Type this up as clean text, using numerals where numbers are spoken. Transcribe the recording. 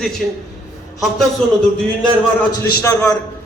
için hafta sonudur, düğünler var, açılışlar var.